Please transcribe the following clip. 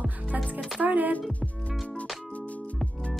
Let's get started!